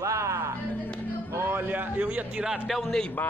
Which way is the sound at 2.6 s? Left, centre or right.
Centre.